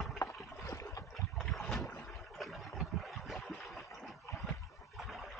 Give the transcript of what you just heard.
(no speech)